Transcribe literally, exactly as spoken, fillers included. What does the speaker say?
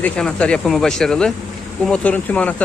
Yedek anahtar yapımı başarılı. Bu motorun tüm anahtar